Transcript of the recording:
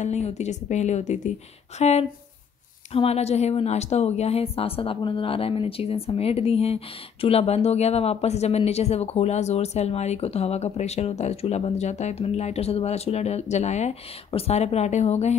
नहीं होती जैसे पहले होती थी। खैर, हमारा जो है वो नाश्ता हो गया है। साथ साथ आपको नज़र आ रहा है मैंने चीज़ें समेट दी हैं। चूल्हा बंद हो गया था वापस, जब मैंने नीचे से वो खोला ज़ोर से अलमारी को तो हवा का प्रेशर होता है तो चूल्हा बंद हो जाता है। तो मैंने लाइटर से दोबारा चूल्हा जलाया है और सारे पराठे हो गए हैं।